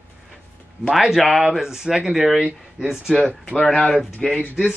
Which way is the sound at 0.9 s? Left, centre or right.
Centre.